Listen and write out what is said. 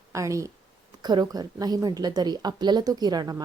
आणि खरोखर नाही म्हटलं तरी आपल्याला तो किराणा माल.